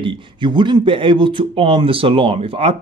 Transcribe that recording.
You wouldn't be able to arm this alarm. If I